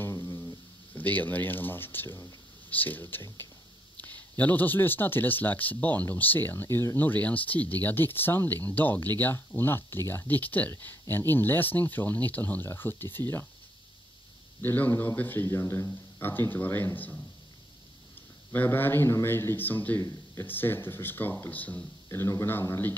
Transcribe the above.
Vener genom allt jag ser och tänker. Ja, låt oss lyssna till ett slags barndomsscen ur Noréns tidiga diktsamling Dagliga och nattliga dikter, en inläsning från 1974. Det lugna och befriande att inte vara ensam. Vad jag bär inom mig liksom du, ett säte för skapelsen eller någon annan.